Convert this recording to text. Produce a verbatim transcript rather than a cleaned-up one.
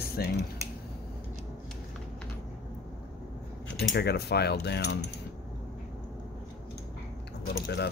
Thing, I think I got to file down a little bit of.